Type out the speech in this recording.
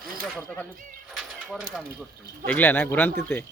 20 বছর তো খালি পরের কামই করছি। এগুলা না ঘুরান্তিতে।